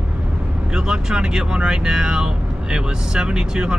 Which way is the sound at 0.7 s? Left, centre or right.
Centre.